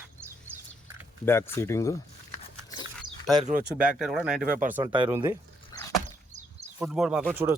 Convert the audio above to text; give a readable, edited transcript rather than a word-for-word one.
Back seating, tyre చూడొచ్చు. Back tyre కూడా 95% tyre ఉంది. ఫుట్ బోర్డ్ మాత్రం చూడొచ్చు.